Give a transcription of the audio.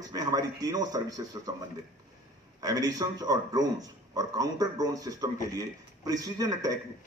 इसमें हमारी तीनों सर्विसेज से संबंधित एम्यूनिशंस और ड्रोन्स और counter drone system के लिए प्रिसीजन अटैक।